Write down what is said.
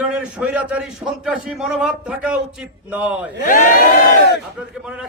ধরনের স্বৈরাচারী সন্ত্রাসী মনোভাব থাকা উচিত নয়। আপনাদেরকে মনে রাখতে।